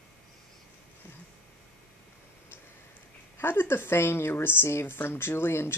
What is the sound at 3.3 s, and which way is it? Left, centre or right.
A woman's voice, left.